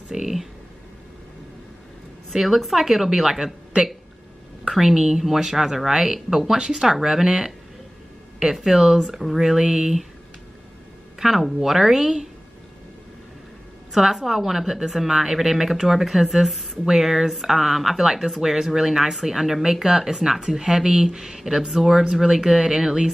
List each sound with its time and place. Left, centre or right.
0.1 s speech: centre
2.3 s speech: centre
8.6 s speech: centre
11.1 s speech: centre
13.9 s speech: centre
22.1 s speech: right